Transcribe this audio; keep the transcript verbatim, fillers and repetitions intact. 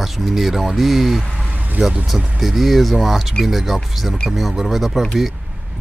Arte do Mineirão ali, Viaduto Santa Teresa, uma arte bem legal que fizeram no caminhão. Agora vai dar pra ver.